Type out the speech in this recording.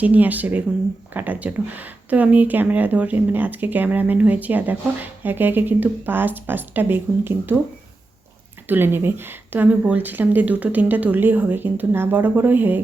নিয়ে আসছে বেগুন কাটার জন্য। তো আমি ক্যামেরা ধরে মানে আজকে ক্যামেরাম্যান হয়েছি। আর দেখো একে একে কিন্তু পাঁচটা বেগুন কিন্তু তুলে নেবে। তো আমি বলছিলাম যে দুটো তিনটা তুললেই হবে, কিন্তু না, বড় বড়ই হয়ে।